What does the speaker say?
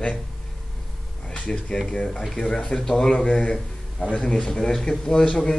A ver si es que hay que rehacer todo lo que... A veces me dicen, pero es que todo eso que